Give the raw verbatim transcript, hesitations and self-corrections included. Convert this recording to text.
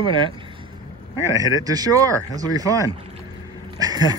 It. I'm gonna hit it to shore. This will be fun.